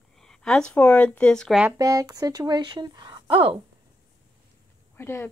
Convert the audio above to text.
As for this grab bag situation, oh, where did I